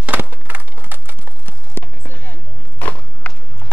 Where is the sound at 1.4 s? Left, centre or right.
Left.